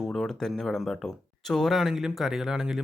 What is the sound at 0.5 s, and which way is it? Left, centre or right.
Speech, centre.